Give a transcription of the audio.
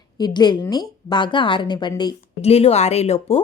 ఇడ్లీలని బాగా ఆరనివ్వండి. ఇడ్లీలు ఆరేలోపు.